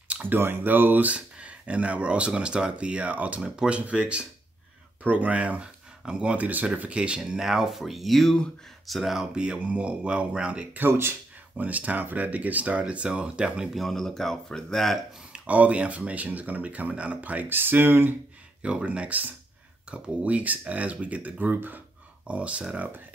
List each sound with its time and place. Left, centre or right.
0.2 s speech: right
1.1 s speech: right
10.6 s speech: right
11.5 s speech: right
13.7 s speech: centre
15.3 s speech: right
18.6 s speech: centre
22.2 s speech: right